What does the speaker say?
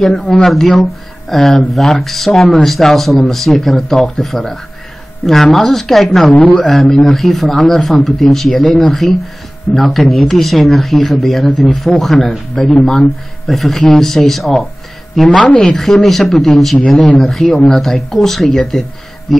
Een onderdeel werk saam in 'n stelsel om 'n sekere taak te verrig. Nou, maar as ons kyk na hoe energie verander van potensiële energie na kinetiese energie, gebeur dit in die volgende by die man by figuur 6a. Die man het chemiese potensiële energie omdat hy kos geëet het. Die